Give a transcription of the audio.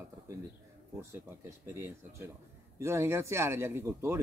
Quindi forse qualche esperienza ce l'ho. Bisogna ringraziare gli agricoltori.